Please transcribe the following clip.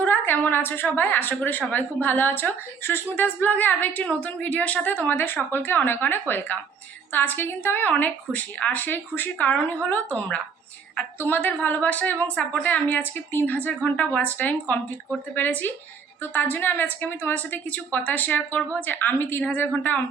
বন্ধুরা, কেমন আছো সবাই? আশা করি সবাই খুব ভালো আছো। সুস্মিতাস ব্লগে আরও একটি নতুন ভিডিওর সাথে তোমাদের সকলকে অনেক অনেক welcome. তো আজকে কিন্তু আমি অনেক খুশি, আর সেই খুশির কারণই হলো তোমরা আর তোমাদের ভালোবাসা এবং সাপোর্টে আমি আজকে 3000 ঘন্টা watch time complete করতে পেরেছি। তো তার জন্য আজকে আমি তোমার সাথে কিছু কথা শেয়ার করব যে আমি 3000 ঘন্টা।